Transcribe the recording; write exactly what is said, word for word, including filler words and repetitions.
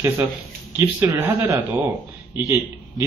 그래서 깁스를 하더라도 이게.